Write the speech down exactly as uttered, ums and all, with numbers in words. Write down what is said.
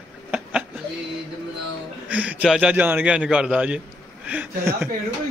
عید مناؤ۔ چاچا جان کے انج کردا جی۔ چلا پیڑ۔